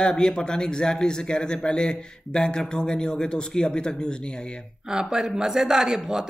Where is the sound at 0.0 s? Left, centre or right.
Centre.